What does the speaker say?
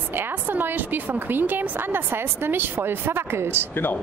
Erste neue Spiel von Queen Games an, das heißt nämlich voll verwackelt. Genau.